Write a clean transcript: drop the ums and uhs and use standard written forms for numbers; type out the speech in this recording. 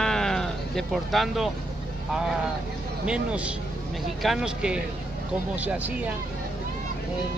Deportando a menos mexicanos que como se hacía en